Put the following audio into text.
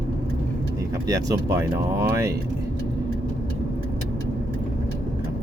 นี่ครับแยกส้มป่อยน้อย ครับ